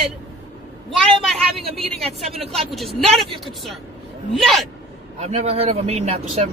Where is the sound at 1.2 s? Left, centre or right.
Centre.